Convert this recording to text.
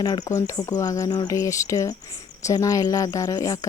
ನಡ್ಕೊಂತ ಹೋಗುವಾಗ ನೋಡ್ರಿ ಎಷ್ಟು ಜನ ಎಲ್ಲ ಅದಾರ. ಯಾಕ.